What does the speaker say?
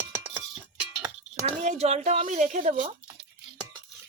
আমি এই জলটাও আমি রেখে দেবো।